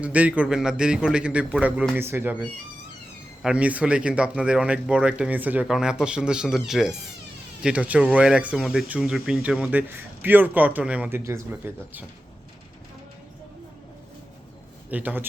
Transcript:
দেরি করবেন না, দেরি করলে কিন্তু এই প্রোডাক্টগুলো মিস হয়ে যাবে। আর মিস হলে কিন্তু আপনাদের অনেক বড় একটা মিস হয়ে যাবে, কারণ এত সুন্দর সুন্দর ড্রেস, যেটা হচ্ছে রয়্যাল এক্সের মধ্যে, চুন্দর প্রিন্টের মধ্যে, পিওর কটনের মধ্যে ড্রেসগুলো পেয়ে যাচ্ছেন। এটা হচ্ছে।